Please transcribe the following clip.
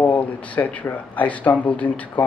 Etc. I stumbled into